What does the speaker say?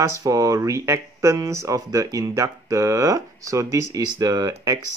As for reactance of the inductor, so this is the X.